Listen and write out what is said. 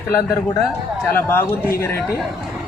రైతులందరూ కూడా చాలా బాగుంది ఈ వెరైటీ.